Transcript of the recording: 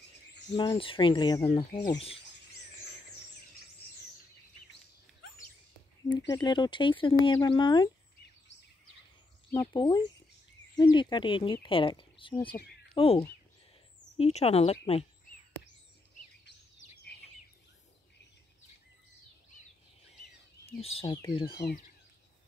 Ramon's friendlier than the horse. You got little teeth in there, Ramon? My boy? When do you go to your new paddock? As soon as I... Oh, are you trying to lick me? You're so beautiful.